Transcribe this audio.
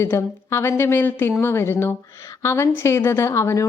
അവന്റെ മേൽ തിന്മ വരുന്നു. അവൻ ചെയ്തത് അവനോട്.